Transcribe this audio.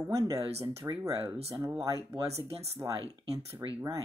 Windows in three rows, and a light was against light in three ranks.